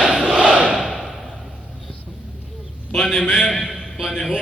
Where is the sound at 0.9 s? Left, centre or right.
Centre.